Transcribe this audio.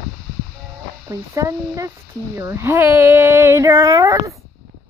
Please send this to your haters.